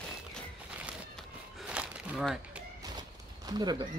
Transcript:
Right, a little bit.